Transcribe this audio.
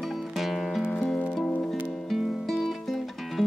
(no speech)